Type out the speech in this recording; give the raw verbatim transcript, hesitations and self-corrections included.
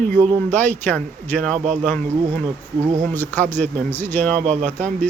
Yolundayken Cenab-ı Allah'ın ruhunu, ruhumuzu kabzetmemizi Cenab-ı Allah'tan biz